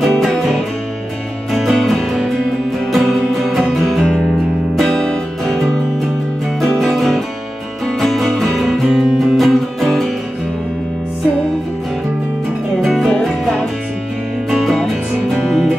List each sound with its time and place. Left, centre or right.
0.0 s music: centre
5.4 s music: centre
8.8 s music: centre
9.2 s music: centre
12.8 s music: centre
14.5 s music: centre